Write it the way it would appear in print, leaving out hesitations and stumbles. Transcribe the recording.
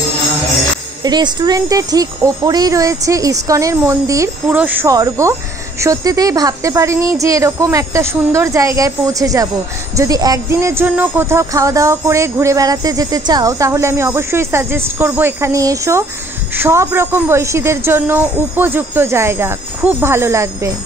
রেস্টুরেন্টে ঠিক ওপরেই রয়েছে ইস্কনের মন্দির, পুরো স্বর্গ। সত্যিতেই ভাবতে পারিনি যে এরকম একটা সুন্দর জায়গায় পৌঁছে যাব। যদি একদিনের জন্য কোথাও খাওয়া দাওয়া করে ঘুরে বেড়াতে যেতে চাও তাহলে আমি অবশ্যই সাজেস্ট করব এখানে এসো। সব রকম বয়সীদের জন্য উপযুক্ত জায়গা, খুব ভালো লাগবে।